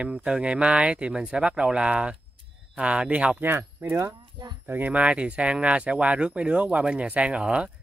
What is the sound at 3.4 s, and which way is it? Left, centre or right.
Speech, right.